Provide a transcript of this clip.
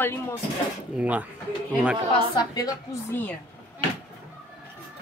Ali mostrar. Vamos lá. Vamos lá. Passar pela cozinha.